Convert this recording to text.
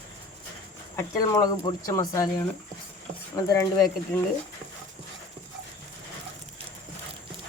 വറ്റൽമുളക് പൊടിച്ച മസാലയാണ്. അങ്ങനത്തെ 2 പാക്കറ്റ് ഉണ്ട്.